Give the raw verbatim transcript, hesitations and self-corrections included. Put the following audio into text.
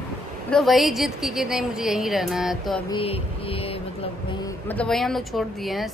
मतलब वही जिद की कि नहीं मुझे यहीं रहना है, तो अभी ये मतलब वहीं मतलब वहीं हम लोग छोड़ दिए हैं।